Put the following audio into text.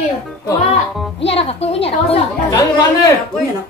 Wa. Unya ra ka koy, unya ra koy. Dali ba ni? Unya na.